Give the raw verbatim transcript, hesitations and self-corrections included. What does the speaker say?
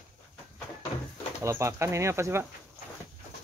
Kalau pakan ini apa sih, Pak?